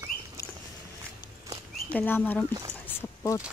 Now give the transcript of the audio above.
பலாமரம் சப்போட்டா.